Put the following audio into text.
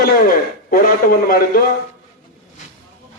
ಹೋರಾಟವನ್ನು ಮಾಡಿದ್ದು.